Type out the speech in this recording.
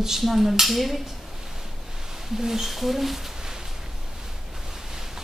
Толщина 0,9. Две шкуры.